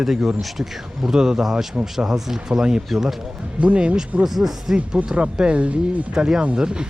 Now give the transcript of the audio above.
De görmüştük. Burada da daha açmamışlar. Hazırlık falan yapıyorlar. Bu neymiş? Burası da Street Food Rappelli İtalyandır.